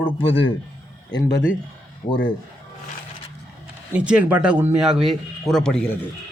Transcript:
கொடுப்பது என்பது ஒரு நிச்சயப்பட்ட உண்மையாகவே கூறப்படுகிறது.